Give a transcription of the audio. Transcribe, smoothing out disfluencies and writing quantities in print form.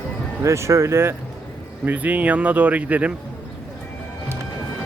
Ve şöyle müziğin yanına doğru gidelim.